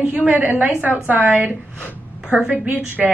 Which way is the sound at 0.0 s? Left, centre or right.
Right.